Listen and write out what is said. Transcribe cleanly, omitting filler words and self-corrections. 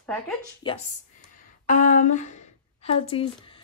Package? Yes. Has these.